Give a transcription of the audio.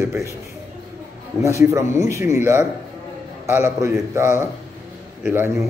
De pesos. Una cifra muy similar a la proyectada el año.